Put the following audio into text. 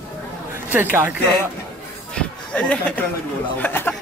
C'è il cancro. Ho cancro alla gola.